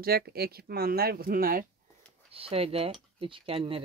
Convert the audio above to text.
Ekipmanlar bunlar. Şöyle üçgenleri.